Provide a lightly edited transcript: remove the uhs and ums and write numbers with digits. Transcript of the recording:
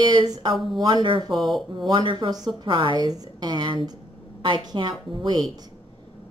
Is a wonderful, wonderful surprise, and I can't wait.